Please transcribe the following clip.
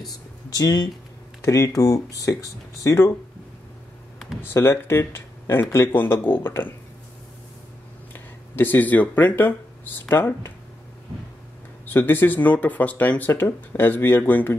G3260. Select it and click on the go button. This is your printer. Start. So this is not a first time setup, as we are going to